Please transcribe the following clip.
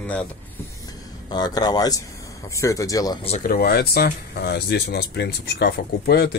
Ned. Кровать. Все это дело закрывается. Здесь у нас принцип шкафа-купе. Это